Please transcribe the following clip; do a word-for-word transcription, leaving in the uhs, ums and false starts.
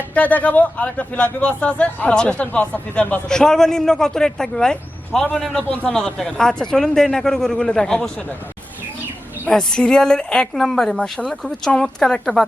একটাই দেখাবো, আর একটা ফিলাপি বাচ্চা আছে, আর আচ্ছা। হলস্টাইন বাচ্চা, ফ্রিজিয়ান বাচ্চা দেখাবো। সর্বনিম্ন কত রেট থাকবে ভাই? সর্বনিম্ন পঞ্চান্ন হাজার টাকা। আচ্ছা, চলুন দেরি না করে গরুগুলো দেখা। অবশ্যই দেখা। সিরিয়ালের এক নম্বরে মাশাআল্লাহ খুবই চমৎকার একটা বাচ্চা।